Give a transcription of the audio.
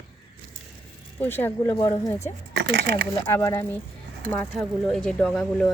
পুঁই শাকগুলো বড় হয়েছে, পুঁই শাকগুলো আবার আমি মাথাগুলো, এই যে ডগাগুলো।